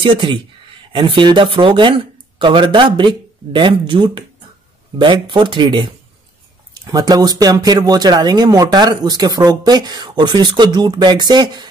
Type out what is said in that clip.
3 and fill the frog and cover the brick damp jute bag for 3 day। मतलब उस पर हम फिर वो चढ़ा देंगे मोटार उसके फ्रॉग पे और फिर उसको जूट बैग से।